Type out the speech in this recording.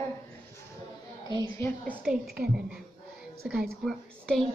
Guys, we have to stay together now. So guys, we're staying.